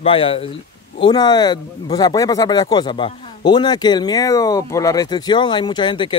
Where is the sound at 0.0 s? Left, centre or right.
Centre.